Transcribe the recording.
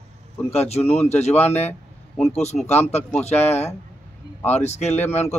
उनका जुनून जज्बा ने उनको उस मुकाम तक पहुंचाया है और इसके लिए मैं उनको।